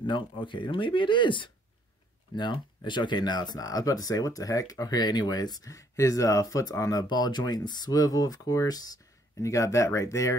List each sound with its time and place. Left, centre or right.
0.0 s speech: centre